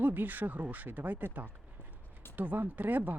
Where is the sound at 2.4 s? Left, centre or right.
Right.